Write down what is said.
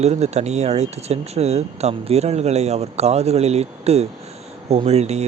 தனியே அழைத்துச் சென்று தம் விரல்களை அவர் காதுகளில் இட்டு உமிழ்நீர்.